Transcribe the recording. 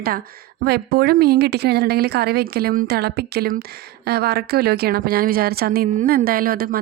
കേട്ടോ. അപ്പോൾ എപ്പോഴും മീൻ കിട്ടിക്കഴിഞ്ഞിട്ടുണ്ടെങ്കിൽ കറി വയ്ക്കലും തിളപ്പിക്കലും വറുക്കലും ഒക്കെയാണ്. അപ്പോൾ ഞാൻ വിചാരിച്ചു അന്ന് ഇന്ന് എന്തായാലും അത്.